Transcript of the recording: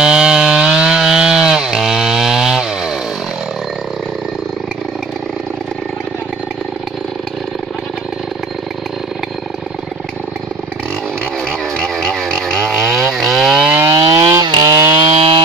(no speech)